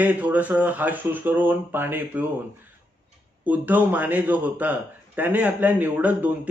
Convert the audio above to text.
थोडंसं हातशूस करून पाणी पिऊन उद्धव माने जो होता त्याने आपल्या निवडक 2-3